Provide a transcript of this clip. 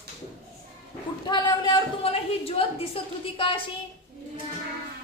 पुठ्ठा लावल्यावर तुम्हाला ही ज्योत दिसत होती का अशी?